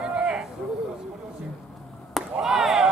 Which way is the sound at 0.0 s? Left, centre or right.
Centre.